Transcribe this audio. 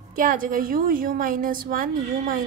क्या आ जाएगा? U, u minus 1, u।